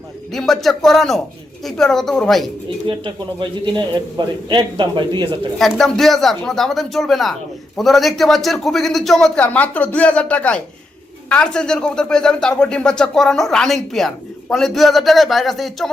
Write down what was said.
ডিম বাচ্চা করানো। এই পেয়ারটা কত বড় ভাই? এই পেয়ারটা কোনো ভাই যদি না একবারে একদম ভাই 2000 টাকা। একদম 2000, কোনো দামাদামি চলবে না। বন্ধুরা দেখতে পাচ্ছেন খুবই কিন্তু চমৎকার, মাত্র 2000 টাকায় আর সেঞ্জেল কবুতর পেয়ে যাবেন। তারপর ডিম বাচ্চা করানো running pair, only 2000 টাকায় ভাইয়ের কাছে এই।